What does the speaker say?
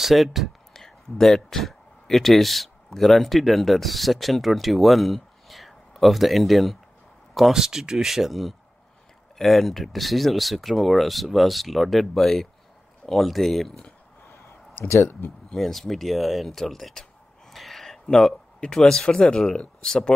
Said that it is granted under Section 21 of the Indian Constitution, and decision of Supreme Court was lauded by all the means media and all that. Now, it was further supported.